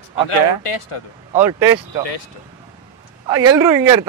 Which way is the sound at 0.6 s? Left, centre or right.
Left.